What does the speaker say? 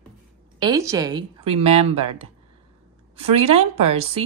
AJ remembered. Frida and Percy.